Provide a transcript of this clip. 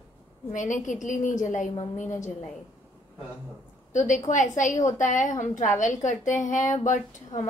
मैंने कितली नहीं जलाई, मम्मी ने जलाई। तो देखो ऐसा ही होता है, हम ट्रैवल करते हैं बट हम।